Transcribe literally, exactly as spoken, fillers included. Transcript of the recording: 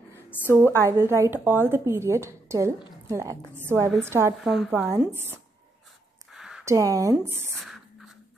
So I will write all the period till lakh. So I will start from ones, tens,